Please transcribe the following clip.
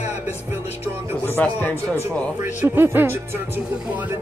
This is the best game so far.